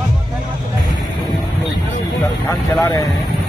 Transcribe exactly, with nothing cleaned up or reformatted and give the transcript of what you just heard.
लोग ध्यान चला रहे हैं।